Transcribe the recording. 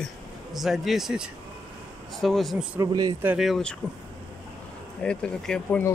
За 10, 180 рублей тарелочку. А это, как я понял,